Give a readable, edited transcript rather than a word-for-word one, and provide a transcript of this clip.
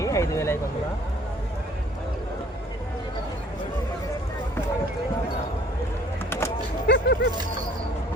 5500.